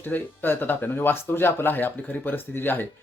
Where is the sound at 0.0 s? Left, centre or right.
Left.